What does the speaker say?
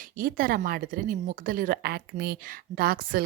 ಈ ಥರ ಮಾಡಿದ್ರೆ ನಿಮ್ಮ ಮುಖದಲ್ಲಿರೋ ಆ್ಯಕ್ನೆ, ಡಾರ್ಕ್.